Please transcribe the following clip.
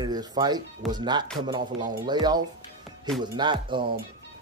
This fight, was not coming off a long layoff. He was not.